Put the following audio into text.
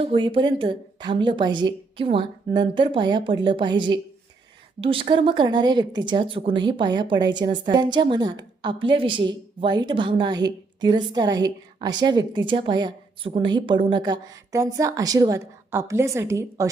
होईपर्यंत थांबलं पाहिजे किंवा नंतर पाया पडलं पाहिजे. दुष्कर्म करणाऱ्या व्यक्तीच्या चुकूनही पाया पडायचे नसतात. त्यांच्या मनात आपल्याविषयी वाईट भावना आहे, तिरस्कार आहे, अशा व्यक्तीच्या पाया चुकूनही पडू नका. त्यांचा आशीर्वाद आपल्यासाठी.